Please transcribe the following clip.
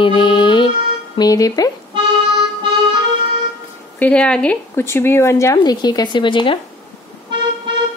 रे मेरे पे। फिर है आगे कुछ भी हो अंजाम, देखिए कैसे बजेगा।